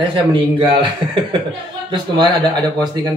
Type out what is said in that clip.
Saya meninggal. Terus kemarin ada postingan.